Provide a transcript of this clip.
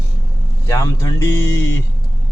जाम थंडी.